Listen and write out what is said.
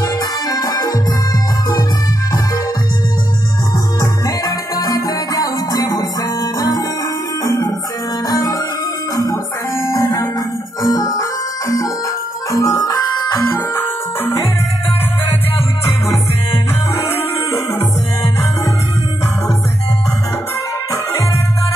(no speech)